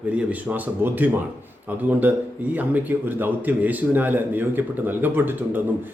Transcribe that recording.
വലിയ വിശ്വാസ ബോധ്യമാണ്. അതുകൊണ്ട് ഈ അമ്മയ്ക്ക് ഒരു ദൗത്യം യേശുവിനാൽ നിയോഗിക്കപ്പെട്ട് നൽകപ്പെട്ടിട്ടുണ്ടെന്നും.